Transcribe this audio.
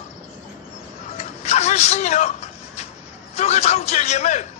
عرفتينا تو كتغوتي عليا مالك؟